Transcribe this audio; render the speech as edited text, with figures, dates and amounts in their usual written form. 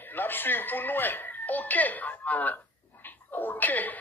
N ap swiv pou n wè. Ok. Ok.